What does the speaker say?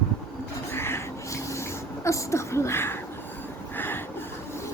Astagfirullah.